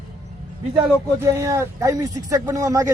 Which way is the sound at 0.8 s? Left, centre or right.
Centre.